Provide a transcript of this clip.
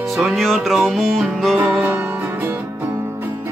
Soñé otro mundo.